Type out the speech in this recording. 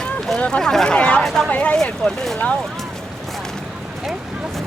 เออเขาทำให้แล้วไม่ต้องไปให้เหตุผลอื่นแล้ว เอ๊ะ